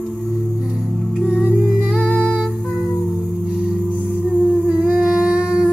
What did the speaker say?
And good night.